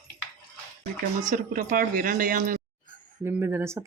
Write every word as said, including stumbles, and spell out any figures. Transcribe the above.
ಐಕ ಮೊಸರು ಪೂರ ಪಾಡ್ವೆರ್ ಆಂಡ ಯಾನ್. ಲಿಂಬೆದ ರಸ.